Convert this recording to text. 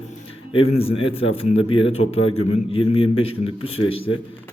Evinizin etrafında bir yere toprağa gömün. 20-25 günlük bir süreçte.